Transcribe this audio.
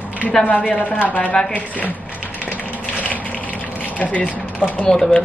Mitä mä vielä tähän päivään keksin. Ja siis pakko muuten vielä.